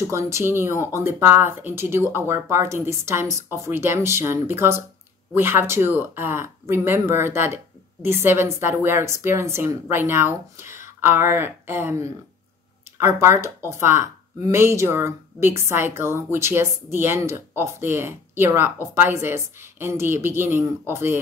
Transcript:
To continue on the path and to do our part in these times of redemption, because we have to remember that these events that we are experiencing right now are part of a major big cycle, which is the end of the era of Pisces and the beginning of the